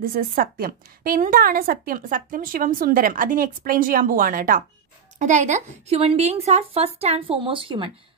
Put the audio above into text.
This is സത്യം. അപ്പം എന്താണ് സത്യം? സത്യം ശിവം സുന്ദരം, അതിനെ എക്സ്പ്ലെയിൻ ചെയ്യാൻ പോവാണ് കേട്ടോ. അതായത് human beings are first and foremost human.